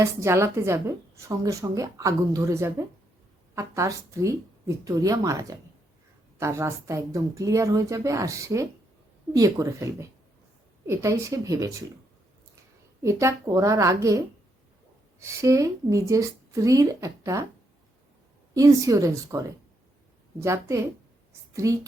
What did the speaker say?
Gas জ্বালাতে যাবে, সঙ্গে সঙ্গে আগুন ধরে যাবে আর তার স্ত্রী ভিক্টোরিয়া মারা যাবে। তার রাস্তা একদম ক্লিয়ার হয়ে যাবে আর সে বিয়ে করে ফেলবে। এটাই সে ভেবেছিল। এটা করার আগে সে নিজের স্ত্রীর একটা ইন্স্যুরেন্স করে, যাতে স্ত্রী।